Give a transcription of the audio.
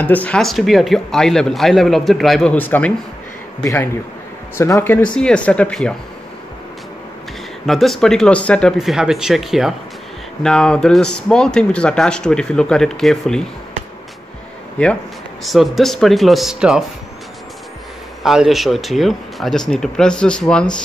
And this has to be at your eye level of the driver who's coming behind you. So now can you see a setup here? Now this particular setup, if you have a check here, now there is a small thing which is attached to it if you look at it carefully. Yeah, so this particular stuff, I'll just show it to you. I just need to press this once.